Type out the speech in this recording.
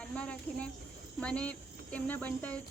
ધ્યાનમાં રાખીને મને તેમના બનતા.